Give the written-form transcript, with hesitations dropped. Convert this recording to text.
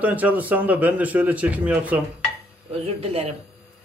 Çalışsan da ben de şöyle çekim yapsam. Özür dilerim.